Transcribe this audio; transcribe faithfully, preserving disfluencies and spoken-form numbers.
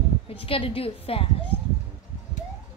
We just gotta do it fast.